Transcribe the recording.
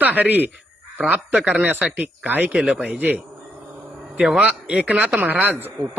हरी प्राप्त करण्यासाठी काय केलं पाहिजे? तेव्हा एकनाथ महाराज.